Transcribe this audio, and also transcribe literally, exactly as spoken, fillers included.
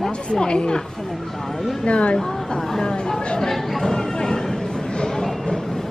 They're just not in that for them though. No. Are they? No.